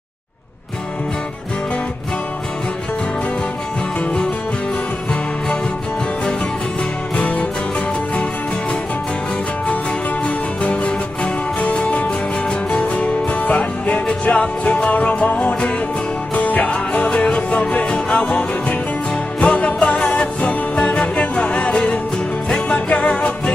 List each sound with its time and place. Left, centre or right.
7.2 s music: left
10.2 s music: left